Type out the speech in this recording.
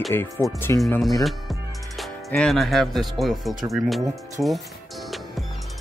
A 14 millimeter. And I have this oil filter removal tool.